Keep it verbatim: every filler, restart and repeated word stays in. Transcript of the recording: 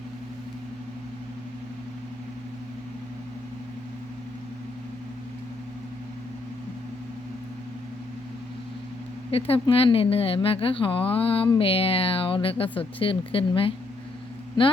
ไปทำงานเหนื่อยๆมาก็หอมแมวแล้วก็สดชื่นขึ้นไหม เนาะ